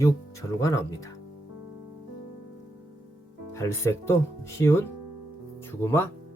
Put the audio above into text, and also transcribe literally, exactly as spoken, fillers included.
육 전후가 나옵니다. 발색도 쉬운 주구마.